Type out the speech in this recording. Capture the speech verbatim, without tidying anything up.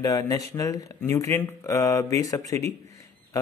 National Nutrient Based Subsidy.